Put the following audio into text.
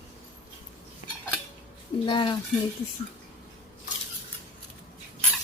দাঁড়াও, দিতেছি।